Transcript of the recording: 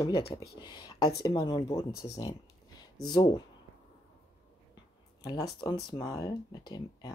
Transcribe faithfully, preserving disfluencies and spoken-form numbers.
Schon wieder Teppich, als immer nur einen Boden zu sehen. So, dann lasst uns mal mit dem